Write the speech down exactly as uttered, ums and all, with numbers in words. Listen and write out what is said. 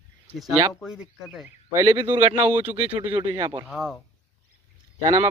किसानों को ही दिक्कत है। पहले भी दुर्घटना हो चुकी है छोटी छोटी यहाँ पर। हाँ। क्या नाम है?